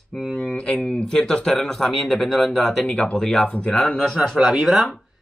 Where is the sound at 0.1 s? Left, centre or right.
Centre.